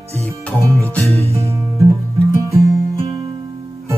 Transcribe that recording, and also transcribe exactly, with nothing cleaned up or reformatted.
一本道。